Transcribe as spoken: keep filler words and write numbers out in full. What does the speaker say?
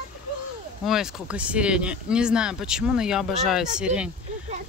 Ой, сколько сирени. Не знаю почему, но я обожаю сирень.